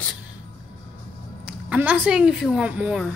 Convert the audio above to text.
I'm not saying if you want more.